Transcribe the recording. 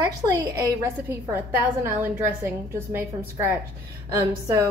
Actually a recipe for a Thousand Island dressing just made from scratch. So